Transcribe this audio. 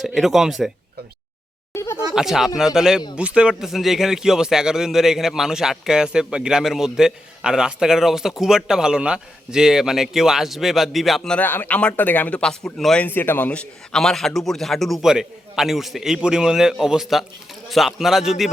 একটু কমছে। আচ্ছা, আপনারা তাহলে বুঝতে পারতেছেন যে এখানে কি অবস্থা। 11 দিন ধরে এখানে মানুষ আটকায় আছে গ্রামের মধ্যে, আর রাস্তাঘাটের অবস্থা খুব একটা ভালো না যে মানে কেউ আসবে বা দিবে। আপনারা, আমি আমারটা দেখে, আমি তো 5 ফুট 9 ইঞ্চি একটা মানুষ, আমার হাঁটু পড়ছে, হাঁটুর উপরে পানি উঠছে, এই পরিমাণের অবস্থা। সো আপনারা যদি